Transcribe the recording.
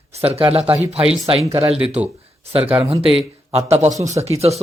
सरकारला काही file sine करायला देतो. सरकार म्हणते, आत्तापासून सखीचं.